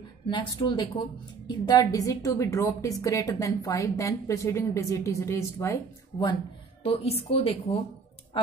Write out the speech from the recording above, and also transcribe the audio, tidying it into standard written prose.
Next rule देखो, if the digit to be dropped is greater than 5 then preceding digit is raised by 1। तो इसको देखो,